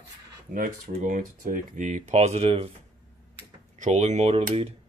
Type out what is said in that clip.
Next, we're going to take the positive trolling motor lead.